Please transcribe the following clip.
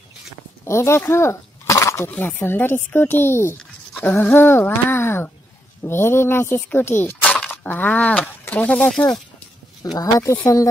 ये देखो कितना सुंदर स्कूटी। ओहो wow, very nice scooty. Wow, देखो देखो बहुत ही सुंदर।